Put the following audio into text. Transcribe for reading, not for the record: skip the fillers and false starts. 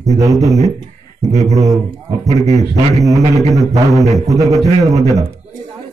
ఇది జరుగుతుంది. ఇంకా ఇప్పుడు అప్పటికి స్టార్టింగ్ 3 నెలల కింద బాగుండేది, కొందరికి వచ్చినాయి కదా మధ్యలో.